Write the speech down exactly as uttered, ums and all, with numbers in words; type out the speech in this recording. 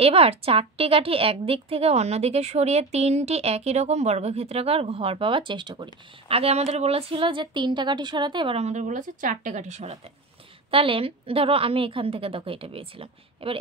এবার চারটি কাঠি একদিক থেকে অন্যদিকে সরিয়ে তিনটি একই রকম বর্গক্ষেত্রাকার ঘর পাওয়ার চেষ্টা করি। আগে আমাদের বলেছিল যে তিনটা কাঠি সরাতে, এবার আমাদের বলেছে চারটে কাঠি সরাতে। তাহলে ধরো আমি এখান থেকে দেখো এটা পেয়েছিলাম, এবার।